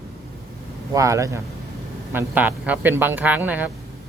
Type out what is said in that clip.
ว่าแล้วใช่ มันตัดครับเป็นบางครั้งนะครับ